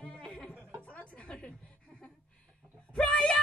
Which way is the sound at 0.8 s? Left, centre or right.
Left.